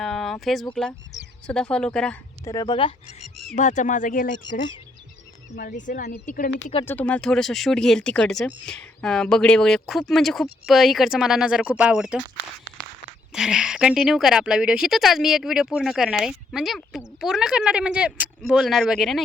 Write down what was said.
फेसबुकला सुद्धा फॉलो करा. तर बघा, भाचा माझा गेला आहे तिकडं, तुम्हाला दिसेल. आणि तिकडं मी तिकडचं तुम्हाला थोडंसं शूट घेईल तिकडचं. बगडे वगैरे खूप म्हणजे खूप इकडचा मला नजारा खूप आवडतो. तर कंटिन्यू करा आपला व्हिडिओ. इथंच आज मी एक व्हिडिओ पूर्ण करणार आहे, म्हणजे पूर्ण करणार आहे म्हणजे बोलणार वगैरे नाही.